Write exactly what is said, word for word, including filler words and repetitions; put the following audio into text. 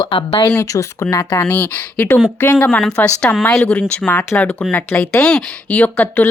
అబ్బాయిల్ని చూసుకున్నా కానీ, ఇటు ముఖ్యంగా మనం ఫస్ట్ అమ్మాయిల గురించి మాట్లాడుకున్నట్లయితే ఈ యొక్క తుల.